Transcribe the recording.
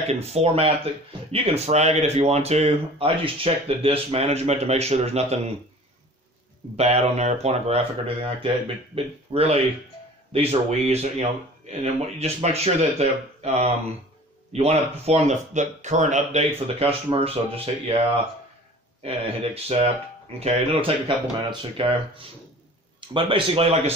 And format you can frag it if you want to. I just check the disk management to make sure there's nothing bad on there, pornographic or anything like that. But really, these are Wiis, you know, and then just make sure that the you want to perform the current update for the customer. So just hit yeah and hit accept. Okay, and it'll take a couple minutes. Okay, but basically, like I